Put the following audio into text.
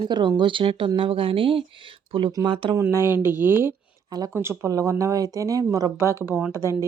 రంగు వచ్చినట్టు ఉన్నవి కానీ పులుపు మాత్రం ఉన్నాయండి ఇవి. అలా కొంచెం పుల్లగా ఉన్నవి అయితేనే మురబ్బాకి బాగుంటుందండి.